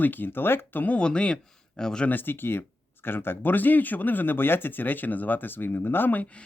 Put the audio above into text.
Великий інтелект, тому вони вже настільки, скажімо так, борзіють, що вони вже не бояться ці речі називати своїми іменами.